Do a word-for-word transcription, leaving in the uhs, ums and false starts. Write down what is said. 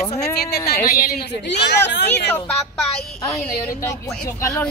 Eso se siente tan Nayeli no sentí Ligocito, papá. Y, Ay, no, yo ahorita yo calor.